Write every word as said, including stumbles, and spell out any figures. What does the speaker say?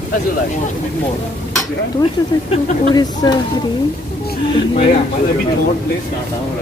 As you like. Что это такое? Курица гриль. Yeah, a bit more, please.